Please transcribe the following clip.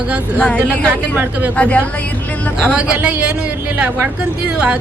ಅದೆಲ್ಲ ಖಾತೆ ಮಾಡ್ಕೋಬೇಕು ಅಂತ. ಅದೆಲ್ಲ ಇರ್ಲಿಲ್ಲ. ಅವಾಗೆಲ್ಲ ಏನು ಇರ್ಲಿಲ್ಲ, ಹೊಡ್ಕೊಂತೀವಿ.